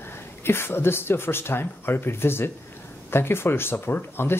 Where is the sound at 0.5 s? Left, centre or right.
Left.